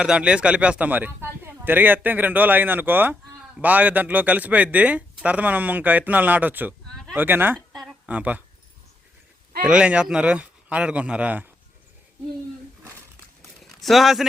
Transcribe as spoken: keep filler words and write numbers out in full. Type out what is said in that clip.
దాంట్లో వేసి కలిపేస్తాం. మరి తిరిగేస్తే ఇంక రెండు రోజులు ఆగింది అనుకో, బాగా దాంట్లో కలిసిపోయిద్ది. తర్వాత మనం ఇంకా విత్తనాలు నాటొచ్చు. ఓకేనా? ఆ, పా. పిల్లలు ఏం చేస్తున్నారు? ఆటాడుకుంటున్నారా? సుహాసిని.